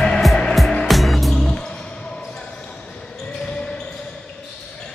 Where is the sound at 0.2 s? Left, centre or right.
Centre.